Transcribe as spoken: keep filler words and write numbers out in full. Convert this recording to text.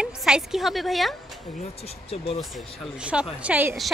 Size কি হবে ভাইয়া? এগুলো হচ্ছে সবচেয়ে বড় সাইজ, সব।